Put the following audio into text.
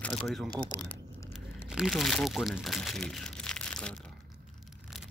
Aika ison kokoinen. Ison kokoinen tämä siis. Katsotaan.